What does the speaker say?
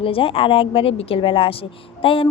যায় আর একবারে বিকেলবেলা আসে। তাই আমি।